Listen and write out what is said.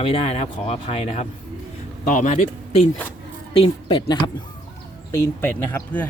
ไม่ได้นะครับ ขออภัยนะครับ ต่อมาด้วยตีนเป็ดนะครับ ตีนเป็ดนะครับ เพื่อ